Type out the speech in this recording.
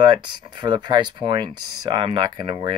But for the price point, I'm not going to worry.